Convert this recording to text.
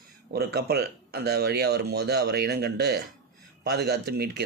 ஒரு கப்பல் அந்த வழியாக வரும்போது அவரை இனங்கண்டு பாதுகாத்து மீட்கிறார்.